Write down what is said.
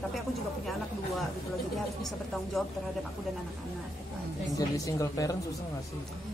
Tapi aku juga punya anak dua gitu loh, jadi harus bisa bertanggung jawab terhadap aku dan anak-anak gitu aja. Menjadi single parent susah nggak sih?